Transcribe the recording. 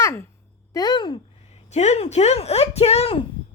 นตึง ชึงชึงอึดชึง